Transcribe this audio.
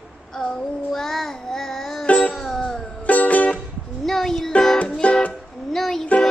Oh, oh, I know you love me, I know you.